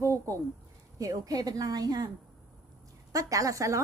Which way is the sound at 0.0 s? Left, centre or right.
Right.